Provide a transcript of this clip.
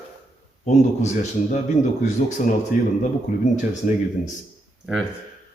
19 yaşında 1996 yılında bu kulübün içerisine girdiniz. Evet.